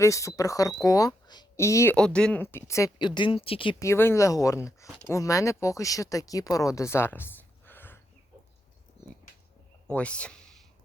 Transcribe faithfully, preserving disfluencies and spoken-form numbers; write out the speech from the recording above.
Суперхарко і один, це один тільки півень Легорн. У мене поки що такі породи зараз. Ось.